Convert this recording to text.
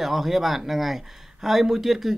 អ្នកនរគ្នាបាទហ្នឹងហើយហើយមួយទៀតគឺ។